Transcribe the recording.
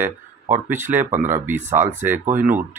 और पिछले 15-20 साल से कोहिनूर।